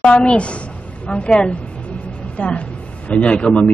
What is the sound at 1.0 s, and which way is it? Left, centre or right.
A man's voice, left.